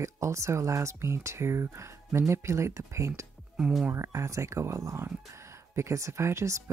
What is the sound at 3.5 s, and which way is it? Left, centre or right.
Speech, centre.